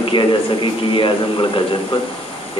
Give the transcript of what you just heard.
किया जा सके कि ये आजमगढ़ का जनपद।